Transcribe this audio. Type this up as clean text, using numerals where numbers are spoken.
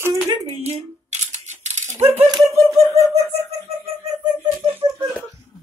Söylemeyin. Pır pır pır pır pır pır pır pır pır pır pır pır pır.